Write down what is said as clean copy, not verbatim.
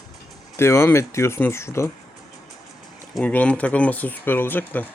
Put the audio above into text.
Devam et diyorsunuz şuradan. Uygulama takılması süper olacak da.